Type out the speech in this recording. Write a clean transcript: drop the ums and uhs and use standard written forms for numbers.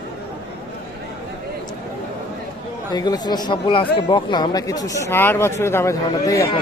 এইগুলো ছিল সবগুলো আজকে বকনা। আমরা কিছু ষাঁড় বাছুরের দামে ধারণা দেই আপনাদের।